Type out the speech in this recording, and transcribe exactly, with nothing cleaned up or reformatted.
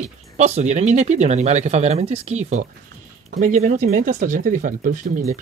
Posso dire, Millepiedi è un animale che fa veramente schifo. Come gli è venuto in mente a sta gente di fare il peluche di un millepiedi?